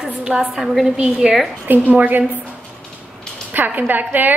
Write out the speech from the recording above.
This is the last time we're gonna be here. I think Morgan's packing back there.